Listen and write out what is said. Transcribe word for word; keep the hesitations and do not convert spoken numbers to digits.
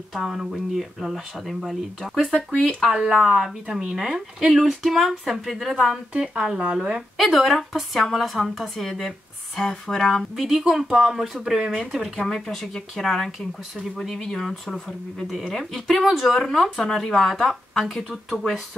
Buttavano, quindi l'ho lasciata in valigia. Questa qui alla vitamine e l'ultima, sempre idratante, all'aloe. Ed ora passiamo alla Santa Sede, Sephora. Vi dico un po' molto brevemente perché a me piace chiacchierare anche in questo tipo di video, non solo farvi vedere. Il primo giorno sono arrivata, anche tutto questo.